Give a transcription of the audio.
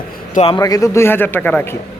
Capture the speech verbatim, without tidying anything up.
তো আমরা কিন্তু দুই হাজার টাকা রাখি।